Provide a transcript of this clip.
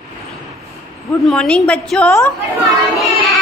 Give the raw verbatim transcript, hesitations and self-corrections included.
Good morning बच्चों।